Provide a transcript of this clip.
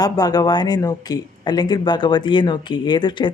ആ ഭഗവാനെ നോക്കി അല്ലെങ്കിൽ ഭഗവതിയെ നോക്കി ഏത്.